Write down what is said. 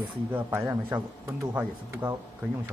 也是一个白亮的效果，温度话也是不高，可以用小。